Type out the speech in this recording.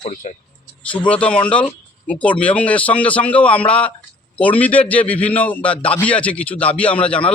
পরিচয়। সুব্রত মণ্ডল কর্মী, এবং এর সঙ্গে সঙ্গেও আমরা কর্মীদের যে বিভিন্ন দাবি আছে, কিছু দাবি আমরা জানালাম।